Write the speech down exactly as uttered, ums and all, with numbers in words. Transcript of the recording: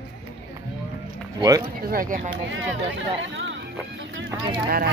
What? This is where I get my Mexican dresses at. It's badass.